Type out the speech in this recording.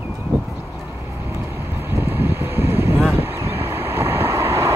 Yeah.